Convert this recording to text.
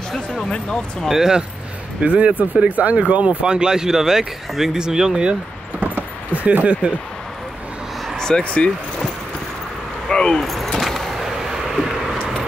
Schlüssel, um hinten aufzumachen. Ja. Wir sind jetzt in Felix angekommen und fahren gleich wieder weg, wegen diesem Jungen hier. Sexy. Oh.